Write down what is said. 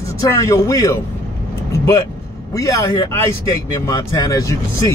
To turn your wheel. But we out here ice skating in Montana, as you can see.